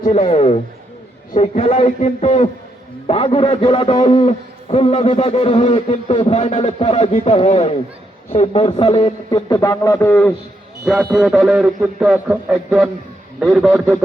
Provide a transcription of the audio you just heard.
ছিল। সেই খেলায় কিন্তু মাগুরা জেলা দল খুলনা বিভাগের হয়ে কিন্তু ফাইনালে পরাজিত হয়। সেই মোরসালিন কিন্তু বাংলাদেশ জাতীয় দলের কিন্তু একজন নির্ভরযোগ্য।